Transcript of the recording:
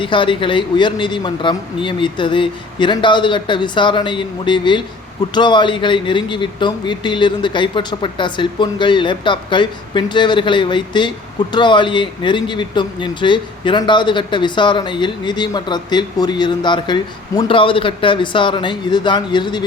அதிகாரிகளை உயர்நீதிமன்றம் நியமித்தது. இரண்டாவது கட்ட விசாரணையின் முடிவில் குற்றவாளிகளை நெருங்கிவிட்டோம், வீட்டிலிருந்து கைப்பற்றப்பட்ட செல்போன்கள், லேப்டாப்கள், பென்டிரைவர்களை வைத்து குற்றவாளியை நெருங்கிவிட்டோம் என்று இரண்டாவது கட்ட விசாரணையில் நீதிமன்றத்தில் கூறியிருந்தார்கள். மூன்றாவது கட்ட விசாரணை இதுதான் இறுதி.